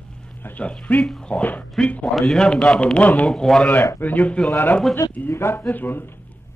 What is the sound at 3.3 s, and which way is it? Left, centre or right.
Speech, centre.